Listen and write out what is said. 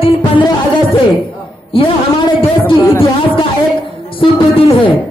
दिन 15 अगस्त है। यह हमारे देश की इतिहास का एक शुभ दिन है।